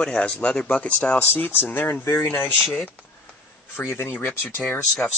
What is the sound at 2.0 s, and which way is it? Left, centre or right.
Speech, left.